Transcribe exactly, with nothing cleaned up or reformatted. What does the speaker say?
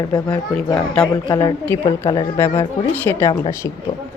ব্যবহার করি বা double colour, triple colour ব্যবহার করি, সেটা আমরা শিখব।